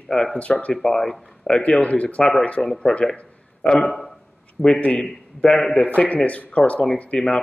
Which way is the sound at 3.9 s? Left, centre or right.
Centre.